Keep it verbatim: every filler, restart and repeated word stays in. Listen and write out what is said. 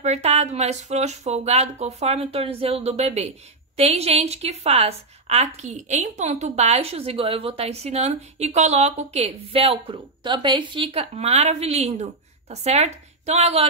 Apertado, mais frouxo, folgado, conforme o tornozelo do bebê. Tem gente que faz aqui em ponto baixos, igual eu vou estar ensinando, e coloca o quê? Velcro. Também fica maravilhoso, tá certo? Então, agora